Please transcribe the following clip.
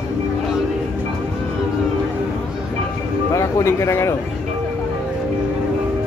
Baka kunin ka ng ano.